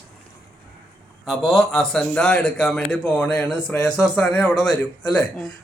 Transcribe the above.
അപ്പോൾ അസൻഡ എടുക്കാൻ വേണ്ടി പോണേണ്. ശ്രേയസ് അവസാനം അവിടെ വരും അല്ലേ?